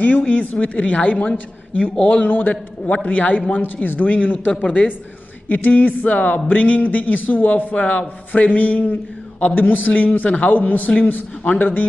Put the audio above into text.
Rajiv is with Rihai Manch. You all know that what Rihai Manch is doing in Uttar Pradesh. It is bringing the issue of framing of the Muslims and how Muslims under the